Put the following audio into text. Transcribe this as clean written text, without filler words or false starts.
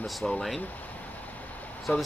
The slow lane. So the